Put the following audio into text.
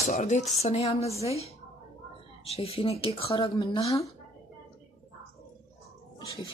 بصوا أرضية الصينية عاملة إزاي، شايفين الكيك خرج منها، شايفين.